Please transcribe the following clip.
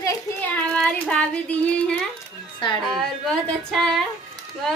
देखिए हमारी भाभी दिए हैं साड़ी और बहुत अच्छा है।